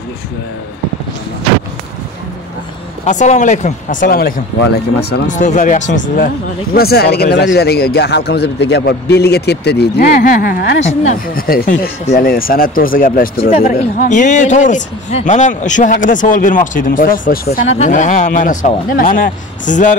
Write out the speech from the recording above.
Assalomu alaykum. Assalomu alaykum. Va alaykum assalom. Ustozlar, yaxshimisizlar? Masalan, haligi nima deydi, xalqimizda bitta gap bor, beliga tepdi deydi. Ha, ana shundan bu. Ya'ni san'at to'g'risida gaplashib turadi. Juda bir ilhom. To'g'risi. Men ham shu haqida savol bermoqchi edim, ustoz. Xo'sh, xo'sh. Ha, mana savol. Mana sizlar.